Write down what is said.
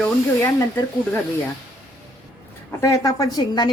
घेऊया, नंतर कूट घालूया. आता यात आपण शेंगदाणे.